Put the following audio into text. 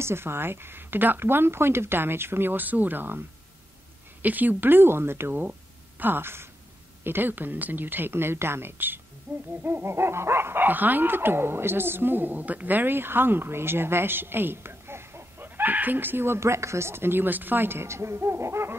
Specify, deduct 1 point of damage from your sword arm. If you blew on the door, puff, it opens and you take no damage. Behind the door is a small but very hungry Javesh ape. It thinks you are breakfast and you must fight it.